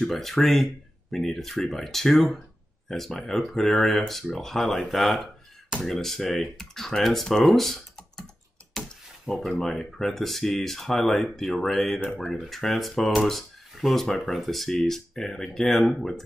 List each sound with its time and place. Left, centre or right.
0.0 s speech: centre
8.8 s a sound: centre
9.2 s speech: centre